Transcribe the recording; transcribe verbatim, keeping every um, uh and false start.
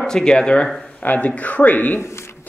Together a decree.